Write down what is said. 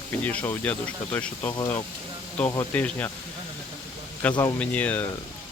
Підійшов дедушка, той, що того тижня казав мені.